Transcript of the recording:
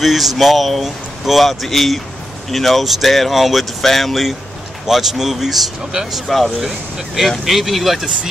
Movies, mall, go out to eat, you know, stay at home with the family, watch movies. Okay. That's about it. Yeah. Anything you'd like to see?